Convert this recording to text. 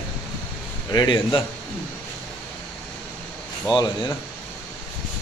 Ready हो नि त? भयो होला नि, होइन?